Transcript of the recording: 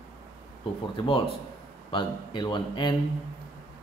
240 volts. Pag L1N,